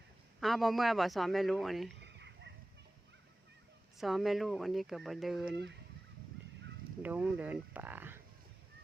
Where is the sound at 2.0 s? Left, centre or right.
Right.